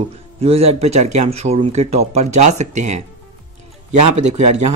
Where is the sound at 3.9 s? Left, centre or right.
Right.